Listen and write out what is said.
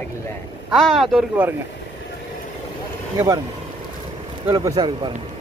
அது இருக்கு பாருங்க. இங்கே பாருங்க, எவ்வளோ பெருசாக இருக்குது பாருங்க.